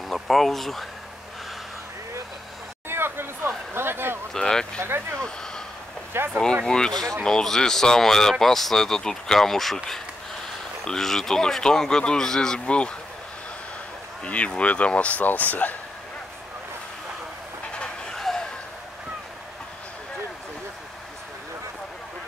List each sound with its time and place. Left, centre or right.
0.1 s speech: centre
2.9 s a sound: right
4.3 s speech: centre
4.8 s speech: right
5.2 s speech: centre
6.1 s speech: right
6.6 s speech: centre
10.9 s speech: centre
14.2 s speech: centre
18.1 s a sound: centre